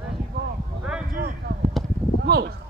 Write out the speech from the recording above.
Gol!